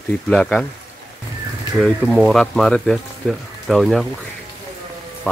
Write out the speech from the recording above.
Di belakang ya itu morat marit ya daunnya.